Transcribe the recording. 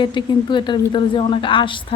কেটে কিন্তু এটার ভিতরে যে অনেক আঁশ থাকে।